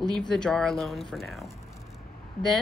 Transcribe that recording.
Leave the jar alone for now. Then.